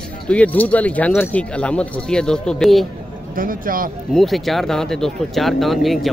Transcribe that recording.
तो ये दूध वाले जानवर की एक अलामत होती है दोस्तों। दोनों चार। मुंह से चार दांत है दोस्तों, चार दांत मीनिंग।